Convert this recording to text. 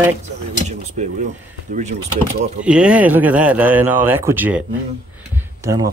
The original spare wheel. The original spare tyre, probably. Yeah, look at that, an old Aquajet. Dunlop.